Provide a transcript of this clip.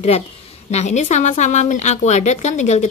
Nah, ini sama-sama min A kuadrat kan, tinggal kita